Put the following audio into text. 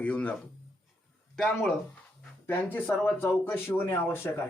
घेऊन जातो. त्यामुळं त्यांची सर्व चौकशी होणे आवश्यक आहे.